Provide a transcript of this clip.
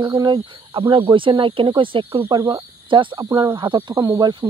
একাউণ্টত আপোনাৰ গৈছে নাই কেনেকৈ চেক কৰিব পাৰিব? জাষ্ট আপোনাৰ হাতত থকা মোবাইল ফোন।